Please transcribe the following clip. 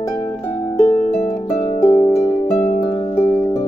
(no speech)